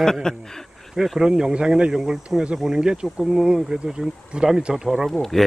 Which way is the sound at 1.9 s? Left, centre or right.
Centre.